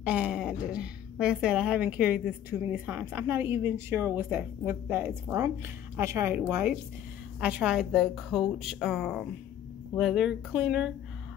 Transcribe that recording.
And like I said, I haven't carried this too many times. I'm not even sure what that is from. I tried wipes. I tried the Coach leather cleaner.